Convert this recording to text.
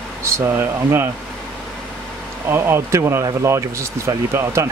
So I'm gonna, I do want to have a larger resistance value, but I don't